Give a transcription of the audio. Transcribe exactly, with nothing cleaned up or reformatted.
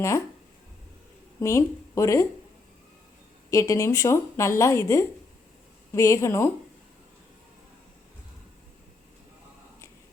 மீன் ஒரு எட்டு நிமிஷம் நல்லா இது வேகணும்.